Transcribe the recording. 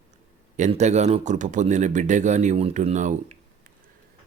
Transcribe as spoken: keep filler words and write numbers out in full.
ఎంతగానో కృప పొందిన బిడ్డగా నీవు ఉంటున్నావు.